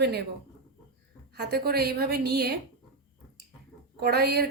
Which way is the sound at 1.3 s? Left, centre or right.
Right.